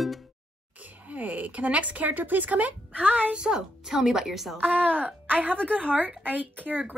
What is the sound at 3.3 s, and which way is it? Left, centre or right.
A woman's voice, centre.